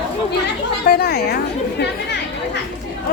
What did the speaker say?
ไปไหนอะ